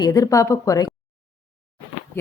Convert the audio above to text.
எதிர்பார்ப்பை குறை.